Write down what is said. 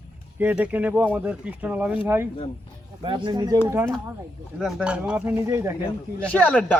কে ডেকে নেব আমাদের পিস্টন আলামিন ভাই। ভাই, আপনি নিজে উঠান এবং আপনি নিজেই দেখেন কি লেখা। শিয়ালের ডাক।